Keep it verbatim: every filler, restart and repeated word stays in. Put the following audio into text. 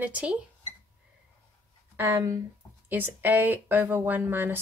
Um, is a over one minus.